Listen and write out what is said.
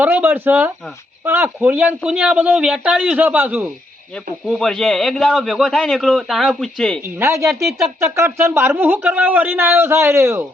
બરોબર છે, પણ આ ખોડિયાન કોને આ બધો વેટાડ્યું છે પાછું? એ પૂછવું પડશે. એક દાડો ભેગો થાય ને એકલો તાણે પૂછશે. એના ઘેરથી ચકચકાટ છે ને બારમું શું કરવા વળીને આવ્યો છે આ રહ્યો?